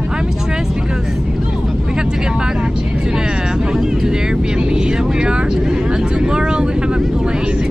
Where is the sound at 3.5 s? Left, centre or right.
Centre.